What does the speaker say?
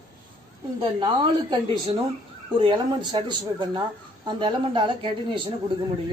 இந்த நாலு கண்டிஷனும் ஒரு எலமெண்ட் சாட்டிஸ்ஃபை பண்ணால் அந்த எலமெண்டால் கேட்டினேஷனை கொடுக்க முடியும்.